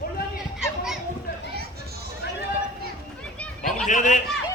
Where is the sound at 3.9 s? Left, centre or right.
Left.